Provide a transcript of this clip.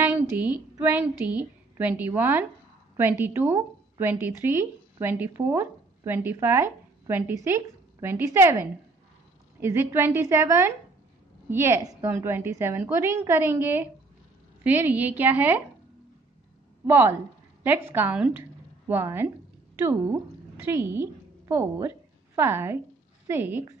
90, 20, 21, 22, 23, 24, 25, 26, 27. Is it 27? Yes, तो हम 27 को रिंग करेंगे। फिर ये क्या है? Ball. Let's count 1, 2, 3, 4, 5, 6.